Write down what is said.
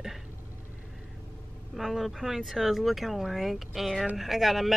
My little ponytail is looking like, and I got a